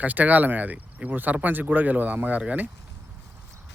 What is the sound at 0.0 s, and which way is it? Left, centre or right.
Speech, right.